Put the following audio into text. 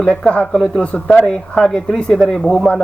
ಲೆಕ್ಕ ಹಾಕಲು ತಿಳಿಸುತ್ತಾರೆ. ಹಾಗೆ ತಿಳಿಸಿದರೆ ಬಹುಮಾನ.